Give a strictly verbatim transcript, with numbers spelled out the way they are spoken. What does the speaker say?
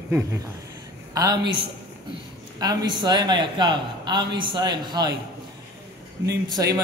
עם, עם ישראל היקר, עם ישראל חי. נמצאים.